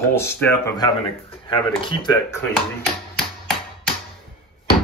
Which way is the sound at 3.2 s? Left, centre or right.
Centre.